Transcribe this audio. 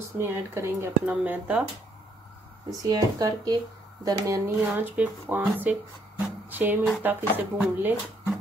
उसमें ऐड करेंगे अपना मैदा। इसे ऐड करके दरमियानी आंच पे 5 से 6 मिनट तक इसे भून लें।